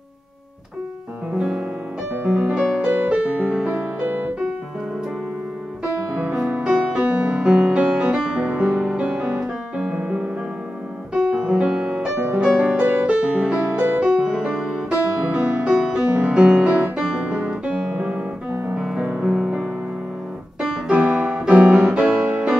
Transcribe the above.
(no speech)